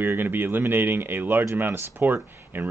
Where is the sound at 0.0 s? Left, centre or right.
Right.